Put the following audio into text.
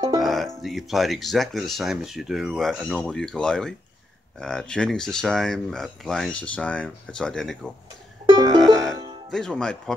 That you played exactly the same as you do a normal ukulele. Tuning's the same, playing's the same, it's identical. These were made popular.